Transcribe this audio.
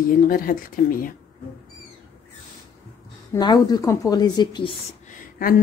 غير هاد الكمية. نعاود لكم pour les épices. عندنا.